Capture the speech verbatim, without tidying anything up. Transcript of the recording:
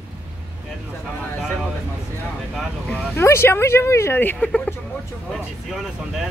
Él nos ha mandado este regalo, ¿va? Mucho, mucho, mucho. Mucho, mucho. Bendiciones donde él.